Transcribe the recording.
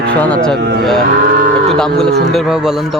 আচ্ছা, একটু দামগুলো সুন্দরভাবে বলেন তো।